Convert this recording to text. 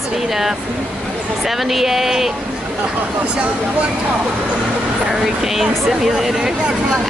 Speed up. 78. Hurricane simulator.